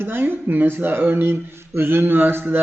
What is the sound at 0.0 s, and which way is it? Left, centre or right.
Speech, right.